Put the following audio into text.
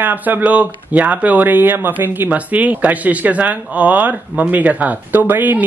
आप सब लोग? यहाँ पे हो रही है मफिन की मस्ती कशिश के संग और मम्मी के साथ। तो भाई।